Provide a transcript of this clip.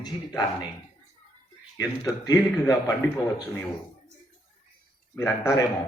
జీవితాన్ని ఎంత తేలికగా పండిపోవచ్చు నీవు. మీరు అంటారేమో.